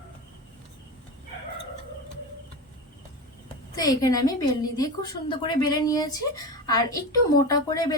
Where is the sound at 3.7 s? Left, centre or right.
Centre.